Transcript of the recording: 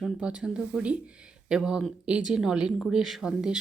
পছন্দ করি। এবং এই যে নলেন গুড়ের সন্দেশ।